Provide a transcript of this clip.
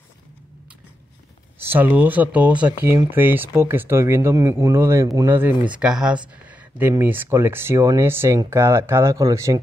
Saludos a todos aquí en Facebook. Estoy viendo una de mis cajas de mis colecciones. En cada colección.